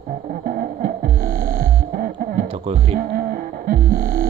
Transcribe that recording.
Вот такой хрип.